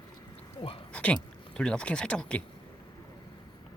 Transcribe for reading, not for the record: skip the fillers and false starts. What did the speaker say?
후킹. 돌리나 후킹 살짝 후킹.